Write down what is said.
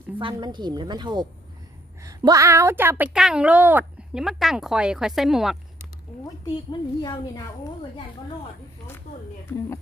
ฟันมันถิ่มแล้วมันหก บ่เอาจะเอาไปกั้งโลดอย่ามากั้งข่อยข่อยใส่หมวก โอ้ยตีกมันเหี่ยวนี่นะโอ้ยยันบ่รอดอยู่สองต้นเนี่ย มา